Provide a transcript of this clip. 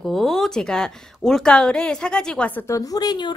제가 올가을에 사가지고 왔었던 후레뉴.